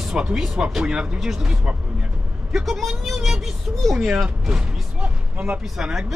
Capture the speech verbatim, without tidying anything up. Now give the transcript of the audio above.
Wisła, tu Wisła płynie, nawet nie widzisz, że tu Wisła płynie. Jaka maniunia Wisłunia! To jest Wisła? No napisane jakby.